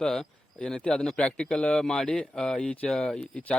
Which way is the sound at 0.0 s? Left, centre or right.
Centre.